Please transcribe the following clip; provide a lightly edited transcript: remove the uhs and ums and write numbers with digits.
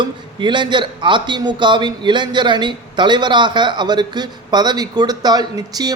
இளைஞர் அதிமுகவின் இளைஞர் அணி தலைவராக அவருக்கு பதவி கொடுத்தால் நிச்சயம்.